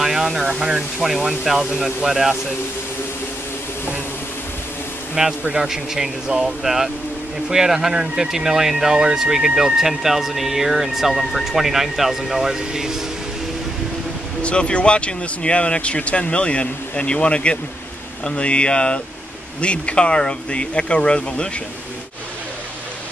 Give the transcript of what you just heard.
Ion or 121,000 with lead acid. And mass production changes all of that. If we had $150 million, we could build 10,000 a year and sell them for $29,000 a piece. So if you're watching this and you have an extra 10 million and you want to get on the lead car of the Eco Revolution.